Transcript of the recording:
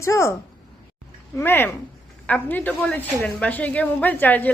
Ma'am, আপনি তো বলেছিলেন বাসায় গিয়ে মোবাইল চার্জে।